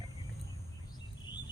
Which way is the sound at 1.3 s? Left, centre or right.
Centre.